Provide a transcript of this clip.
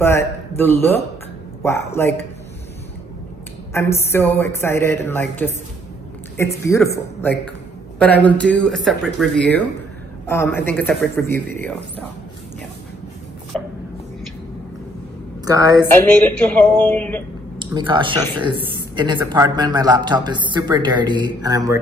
But the look, wow, like I'm so excited and like just, it's beautiful. Like, but I will do a separate review. I think a separate review video, so yeah. Guys, I made it to home. Mikosha is in his apartment. My laptop is super dirty and I'm working.